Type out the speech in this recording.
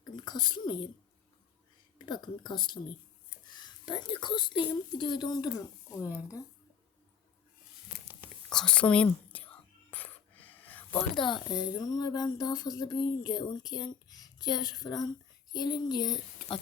Bir kaslı mıyım? Bir bakın, bir kaslı mıyım? Bence kaslıyım. Videoyu dondururum o yerde. Kaslı mıyım? Cevap. Bu arada durumlar ben daha fazla büyüyünce 12 yaş falan gelince.